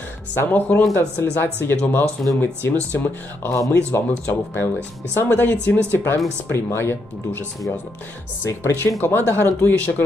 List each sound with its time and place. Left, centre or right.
0.4 s speech: left
3.4 s speech: left
8.5 s speech: left
9.0 s speech: left